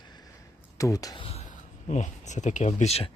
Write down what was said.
Тут, ну, це таке більше.